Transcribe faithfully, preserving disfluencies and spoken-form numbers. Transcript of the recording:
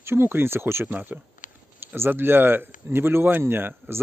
Чому українці хочуть НАТО? Задля нівелювання.